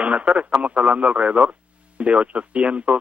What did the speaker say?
Nacer. Estamos hablando alrededor de 800.